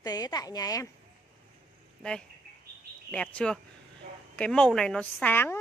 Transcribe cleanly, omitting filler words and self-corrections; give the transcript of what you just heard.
Tế tại nhà em. Đây, đẹp chưa? Cái màu này nó sáng.